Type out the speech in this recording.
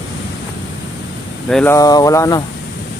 Dahil wala na.